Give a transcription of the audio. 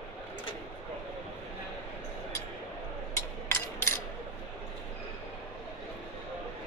(no speech)